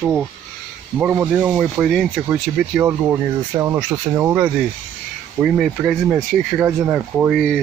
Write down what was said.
Moramo da imamo i pojedince koji će biti odgovorni za sve ono što se ne uradi u ime i prezime svih građana koji